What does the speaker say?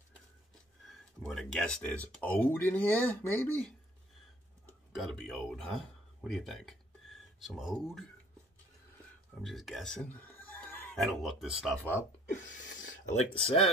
I'm going to guess there's oud in here, maybe? Gotta be oud, huh? What do you think? Some oud? I'm just guessing. I don't look this stuff up. I like the scent.